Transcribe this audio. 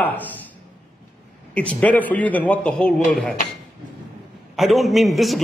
It's better for you than what the whole world has. I don't mean this